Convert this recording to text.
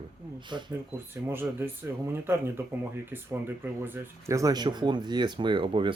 Ну, так не в курсі. Може, десь гуманітарні допомоги якісь фонди привозять. Я знаю, що фонд є, ми обов'язково.